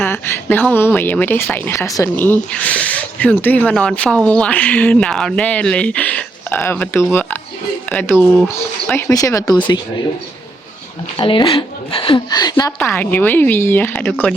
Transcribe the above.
ในห้องน้องเหมยยังไม่ได้ใส่นะคะ ส่วนนี้ ถึงตุ้ยมานอนเฝ้าเมื่อวาน หนาวแน่เลย ประตู เอ้ยไม่ใช่ประตูสิ อะไรนะ หน้าต่างยังไม่มีนะคะทุกคน